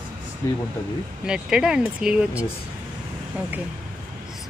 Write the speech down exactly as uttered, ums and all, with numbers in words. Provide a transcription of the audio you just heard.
Slew ఉంటుంది. Netted and slew వచ్చి. Yes. Okay.